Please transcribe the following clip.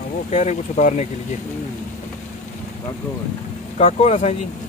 वो कह रहे हैं कुछ उतारने के लिए। काको ना साईं जी।